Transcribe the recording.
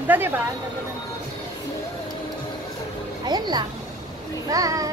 Ganda, diba? Ang ganda ng Ayan lang. Bye!